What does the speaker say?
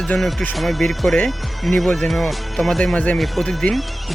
জন্য একটু সময় বের করে নিব, যেন তোমাদের মাঝে আমি প্রতিদিন।